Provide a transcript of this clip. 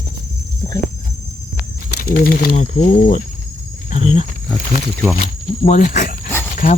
โอเค โอ้ยมันก็น้อยโพด เอาเลยเนาะ เอาตัวไปถ่วง บ่เลย ขา